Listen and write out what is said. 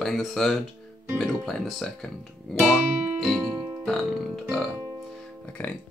Playing the third, the middle playing the second. 1 E and a. Okay.